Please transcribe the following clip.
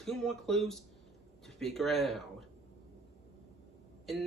Two more clues to figure it out. And